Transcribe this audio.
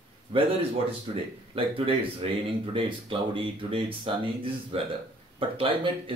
Weather is what is today. Like today it's raining, today it's cloudy, today it's sunny. This is weather. But climate